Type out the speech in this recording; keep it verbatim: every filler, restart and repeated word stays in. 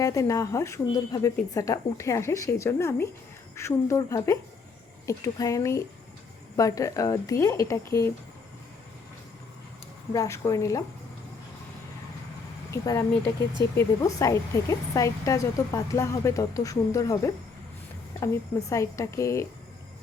যাতে না হয়, সুন্দরভাবে পিৎজাটা উঠে আসে, সেই জন্য আমি সুন্দরভাবে একটুখানি বাটার দিয়ে এটাকে ব্রাশ করে নিলাম। এবার আমি এটাকে চেপে দেবো সাইড থেকে। সাইডটা যত পাতলা হবে তত সুন্দর হবে। আমি সাইডটাকে।